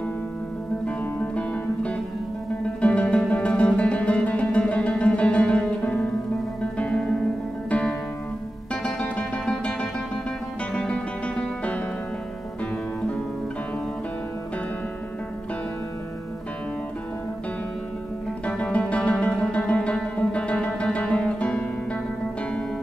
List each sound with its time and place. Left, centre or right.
0.8 s music: centre
8.8 s music: centre
18.4 s music: centre